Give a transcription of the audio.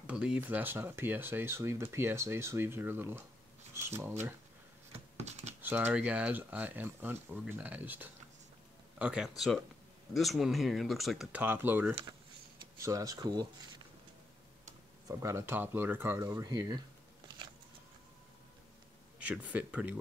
Believe that's not a PSA sleeve. The PSA sleeves are a little smaller. Sorry guys, I am unorganized. Okay, so this one here looks like the Toploader, so that's cool. If I've got a Toploader card over here, should fit pretty